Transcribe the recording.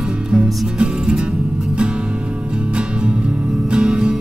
Capacity.